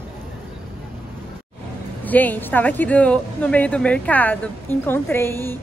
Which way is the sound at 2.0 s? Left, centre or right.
Centre.